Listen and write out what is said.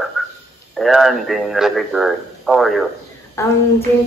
Yeah, I'm doing really good. How are you? I'm doing